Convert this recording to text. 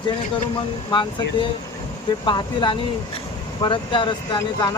जेणेकरून मग माणसं ते ते पाहतील आणि परत त्या रस्त्याने जाणार.